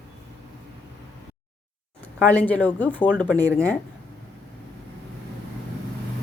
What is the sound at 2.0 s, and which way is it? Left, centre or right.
Speech, centre.